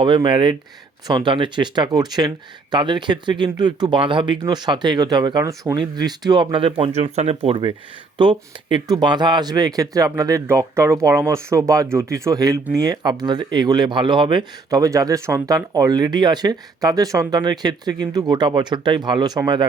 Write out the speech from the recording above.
সবে ম্যারিড, সন্তানের চেষ্টা করছেন, তাদের ক্ষেত্রে কিন্তু একটু বাধা বিঘ্নর সাথে এগোতে হবে, কারণ শনির দৃষ্টিও আপনাদের পঞ্চম স্থানে পড়বে। তো একটু বাধা আসবে, এক্ষেত্রে আপনাদের ডক্টরও পরামর্শ বা জ্যোতিষও হেল্প নিয়ে আপনাদের এগোলে ভালো হবে। তবে যাদের সন্তান অলরেডি আছে, তাদের সন্তানের ক্ষেত্রে কিন্তু গোটা বছরটাই ভালো সময়।